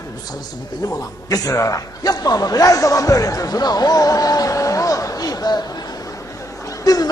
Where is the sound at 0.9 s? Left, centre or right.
Left.